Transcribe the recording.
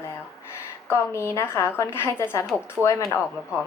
แล้ว กองนี้นะคะค่อนข้างจะชัด6ถ้วยมันออกมาพร้อม